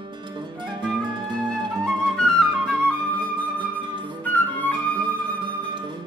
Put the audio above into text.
(no speech)